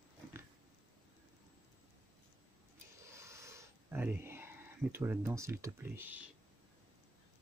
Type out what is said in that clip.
Allez, mets-toi là-dedans s'il te plaît.